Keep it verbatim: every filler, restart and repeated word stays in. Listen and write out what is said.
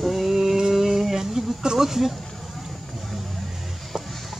អេអានេះវាក្រួចវា។